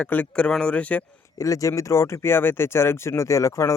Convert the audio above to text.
Click કરવાનું રહેશે. એટલે જે મિત્રો ઓટીપી આવે તે ચાર અક્ષરનો ત્યાં લખવાનો.